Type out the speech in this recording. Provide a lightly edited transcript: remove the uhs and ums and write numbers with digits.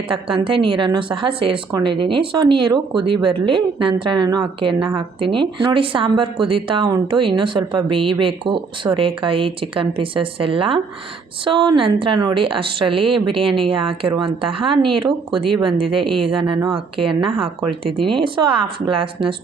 ತಕ್ಕಂತೆ ನೀರನ್ನು ಸಹ ಸೇರಿಸ್ಕೊಂಡಿದ್ದೀನಿ. ಸೊ ನೀರು ಕುದಿ ಬರಲಿ, ನಂತರ ನಾನು ಅಕ್ಕಿಯನ್ನು ಹಾಕ್ತೀನಿ. ನೋಡಿ, ಸಾಂಬಾರು ಕುದೀತಾ ಉಂಟು, ಇನ್ನೂ ಸ್ವಲ್ಪ ಬೇಯಬೇಕು ಸೋರೆಕಾಯಿ, ಚಿಕನ್ ಪೀಸಸ್ ಎಲ್ಲ. ಸೊ ನಂತರ ನೋಡಿ, ಅಷ್ಟರಲ್ಲಿ ಬಿರಿಯಾನಿಗೆ ಹಾಕಿರುವಂತಹ ನೀರು ಕುದಿ ಬಂದಿದೆ. ಈಗ ನಾನು ಅಕ್ಕಿಯನ್ನು ಹಾಕ್ಕೊಳ್ತಿದ್ದೀನಿ. So half ಗ್ಲಾಸ್ನಷ್ಟು.